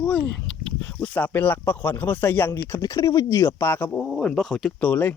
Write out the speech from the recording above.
ย อุตส่าห์ไปลักปลาขอนเขามาใส่อย่างดีครับ นี่เขาเรียกว่าเหยื่อปลาครับ โอ้ย บ่เข้าจักโตเลย